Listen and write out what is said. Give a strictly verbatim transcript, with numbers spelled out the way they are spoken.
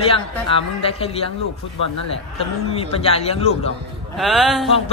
เลี้ยงอ่ามึงได้แค่เลี้ยงลูกฟุตบอลนั่นแหละ แต่มึงไม่มีปัญญาเลี้ยงลูกหรอก เออ ห้อง